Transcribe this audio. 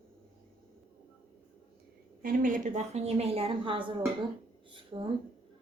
Mənim elə bir baxın, yeməklərim hazır oldu. Sıxım.